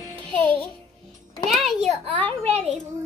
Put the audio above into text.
Okay, now you are ready.